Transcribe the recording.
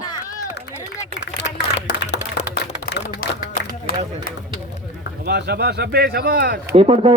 এ পর্যায়ে।